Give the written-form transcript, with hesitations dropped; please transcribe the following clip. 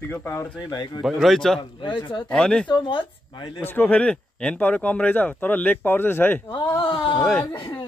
Power चाहिँ भाइको रहेछ। अनि उसको फेरि ह्यान्ड पावर कम रहेछ तर लेग पावर चाहिँ छ है।